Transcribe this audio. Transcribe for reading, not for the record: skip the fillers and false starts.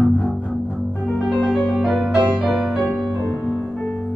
(no speech)